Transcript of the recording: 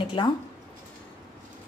பண்ணிக்கலாம்.